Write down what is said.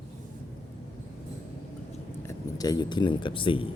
แอดมินจะอยู่ที่ 1 กับ 4